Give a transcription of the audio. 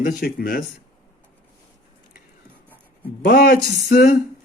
Çekmez. Bağ açısı.